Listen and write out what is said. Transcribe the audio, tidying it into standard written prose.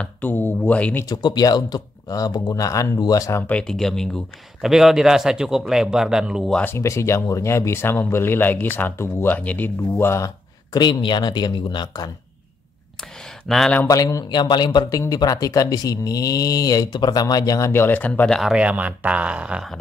Satu buah ini cukup ya untuk penggunaan 2-3 minggu. Tapi kalau dirasa cukup lebar dan luas infeksi jamurnya, bisa membeli lagi satu buah. Jadi dua krim ya nanti yang digunakan. Nah, yang paling penting diperhatikan di sini yaitu pertama, jangan dioleskan pada area mata.